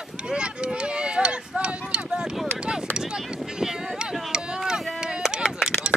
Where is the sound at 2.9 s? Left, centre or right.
Centre.